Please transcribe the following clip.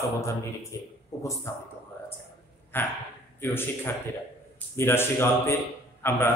বাস্তবতার নিরিখে উপস্থাপিত হয়েছে। হ্যাঁ, প্রিয় শিক্ষার্থীরা, বিলাসী গল্পে আমরা